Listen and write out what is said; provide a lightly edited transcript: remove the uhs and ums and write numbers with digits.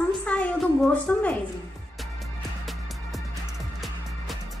Não saiu do gosto mesmo.